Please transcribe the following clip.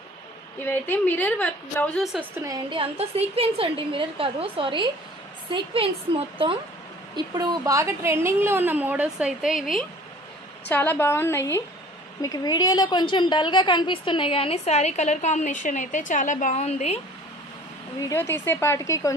ఇవైతే mirror work blouses వస్తున్నాయండి. అంత సీక్వెన్స్ అండి, మిర్రర్ కాదు, సారీ, సీక్వెన్స్ మొత్తం. ఇప్పుడు బాగా ట్రెండింగ్లో ఉన్న మోడల్స్ అయితే ఇవి చాలా బాగున్నాయి. మీకు వీడియోలో కొంచెం డల్గా కనిపిస్తున్నాయి కానీ శారీ కలర్ కాంబినేషన్ అయితే చాలా బాగుంది. వీడియో తీసేపాటికి కొంచెం.